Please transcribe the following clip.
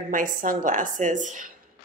My sunglasses.